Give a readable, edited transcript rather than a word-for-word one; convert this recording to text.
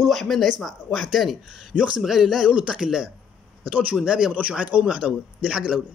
كل واحد منا يسمع واحد تاني يقسم بغير الله يقول له اتق الله، ما تقولش والنبي، ما تقولش وحياة أمي وحياة أبوي. دي الحاجة الأولى.